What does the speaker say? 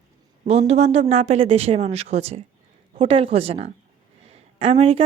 বন্ধুবান্ধব না পেলে দেশের মানুষ খোঁজে, হোটেল খোঁজে না। আমেরিকা।